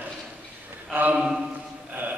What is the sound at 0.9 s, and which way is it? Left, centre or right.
Speech, right.